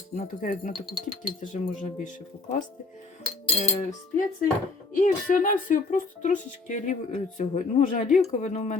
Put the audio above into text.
На таку кількість даже можна більше покласти спецій. І все-навсього просто трошечки цього. Може, оливкове, але в мене.